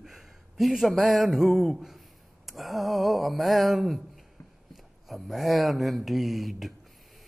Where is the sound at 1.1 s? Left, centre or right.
Centre.